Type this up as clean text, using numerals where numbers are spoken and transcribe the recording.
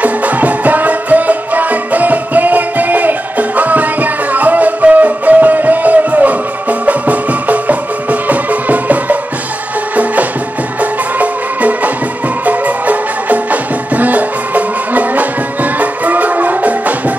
Cantik-cantik ini hanya untuk dirimu.